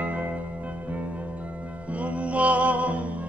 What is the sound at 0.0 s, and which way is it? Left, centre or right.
Music, right.